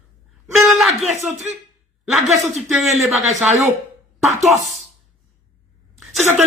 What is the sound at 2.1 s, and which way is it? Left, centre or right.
Speech, right.